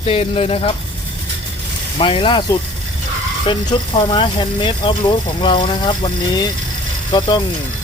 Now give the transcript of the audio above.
เจนเลยนะครับ ใหม่ล่าสุด เป็นชุดคอม้า handmade off-road ของเรานะครับ วันนี้ ก็ต้อง